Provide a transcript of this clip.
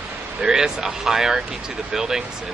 There is a hierarchy to the buildings, and